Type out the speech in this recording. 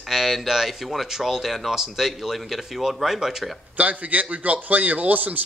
And if you want to troll down nice and deep, you'll even get a few odd rainbow trout. Don't forget, we've got plenty of awesome